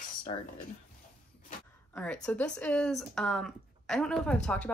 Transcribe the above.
Started. All right, so this is, I don't know if I've talked about